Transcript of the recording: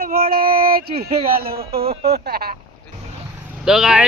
ভরে চলে গেল। তো।